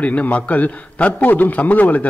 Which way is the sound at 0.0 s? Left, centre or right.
Left.